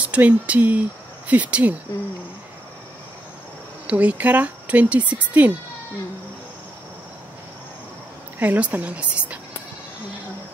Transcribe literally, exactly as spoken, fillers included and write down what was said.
twenty fifteen. Tũgĩikara twenty sixteen, I lost another sister.